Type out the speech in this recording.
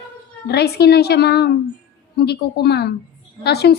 Dry skin lang siya, ma'am. Hindi kuko, ma'am. Tapos yung